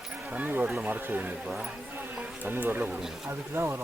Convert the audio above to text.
தண்ணி பாட்டில் மறைச்சி வைங்கப்பா. தண்ணி பாட்டில் கொடுங்க. அதுக்கு தான் வரும்.